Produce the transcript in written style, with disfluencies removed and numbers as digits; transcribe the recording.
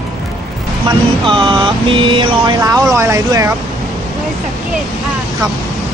มันมีรอยร้าวรอยอะไรด้วยครับ รอยสะเก็ดค่ะ ครับ